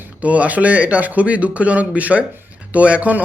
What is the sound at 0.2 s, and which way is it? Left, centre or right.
Speech, right.